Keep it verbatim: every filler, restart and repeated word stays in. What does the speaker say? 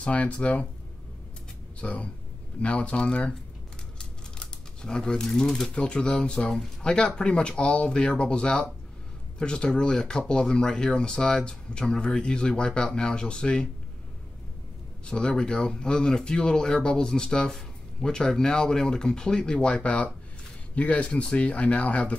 Science though. So now it's on there. So now I'll go ahead and remove the filter though. So I got pretty much all of the air bubbles out. There's just a really a couple of them right here on the sides, which I'm gonna very easily wipe out now, as you'll see. So there we go. Other than a few little air bubbles and stuff, which I've now been able to completely wipe out, you guys can see I now have the